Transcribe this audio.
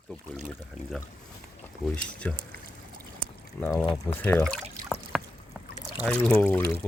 또 보입니다. 한 장 보이시죠? 나와 보세요. 아이고, 요거.